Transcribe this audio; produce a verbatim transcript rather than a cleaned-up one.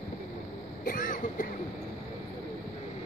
(no speech)